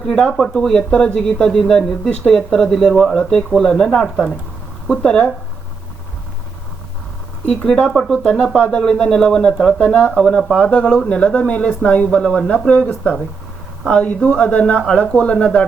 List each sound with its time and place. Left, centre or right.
0.1 s speech: centre
7.4 s speech: centre
9.7 s speech: centre
10.6 s speech: centre